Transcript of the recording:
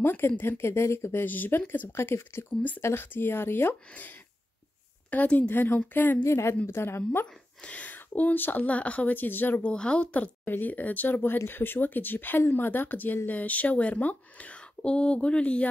كندهن كذلك بالجبن، كتبقى كيف قلت لكم مسألة اختيارية. غادي ندهنهم كاملين عاد نبدا نعمر. وان شاء الله اخواتي تجربوها وتردوا علي، تجربوا هاد الحشوه كتجي بحال المذاق ديال الشاورما، وقولوا لي.